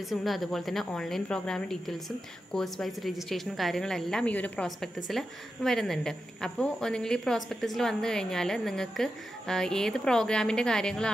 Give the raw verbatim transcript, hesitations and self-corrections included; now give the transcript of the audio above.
ഉണ്ട്. അതുപോലെ തന്നെ ഓൺലൈൻ പ്രോഗ്രാമിന്റെ ഡീറ്റെയിൽസും കോഴ്സ് വൈസ് രജിസ്ട്രേഷനും കാര്യങ്ങളെല്ലാം ഈ ഒരു പ്രോസ്പെക്ടസിൽ വരുന്നുണ്ട്. അപ്പോൾ നിങ്ങൾ ഈ പ്രോസ്പെക്ടസിൽ വന്നു കഴിഞ്ഞാൽ നിങ്ങൾക്ക് ഏത് പ്രോഗ്രാമിന്റെ കാര്യങ്ങളാണ്.